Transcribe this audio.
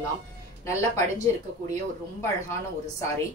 நல்லா படிஞ்சு இருக்கக்கூடிய ஒரு ரொம்ப அழகான ஒரு சாரி.